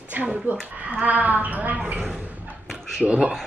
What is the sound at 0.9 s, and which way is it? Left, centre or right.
A woman's voice, right.